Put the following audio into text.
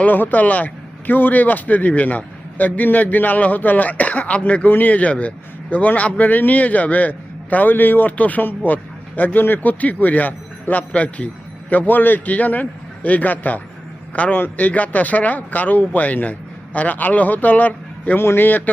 আল্লাহ তাআলা কেউ রে বাঁচতে দিবে না। একদিন না একদিন আল্লাহ তাআলা আপনাকেও নিয়ে যাবে। যখন আপনারে নিয়ে যাবে, তাহলে এই অর্থ সম্পদ একজনের ক্ষতি করিয়া লাভটা কি? তো ফলে কি জানেন, এই গাথা, কারণ এই গাথা ছাড়া কারো উপায় নাই। আর আল্লাহ তাআলার এমনই একটা।